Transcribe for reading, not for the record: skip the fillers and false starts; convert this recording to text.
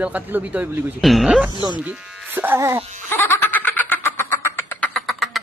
কাটি ল'বি তই বুলি কৈছে। কাটি লওঁ নেকি?